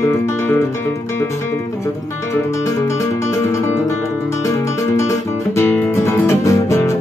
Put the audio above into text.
(no speech)